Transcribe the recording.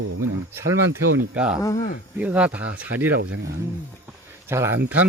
그냥 살만 태우니까 뼈가 다 살이라고 생각합니다. 잘 안 탄.